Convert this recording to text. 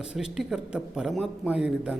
ಸೃಷ್ಟಿಕರ್ತ ಪರಮಾತ್ಮ ಏನಿದ್ದಾನೆ.